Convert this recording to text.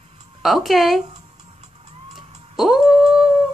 Okay. Ooh.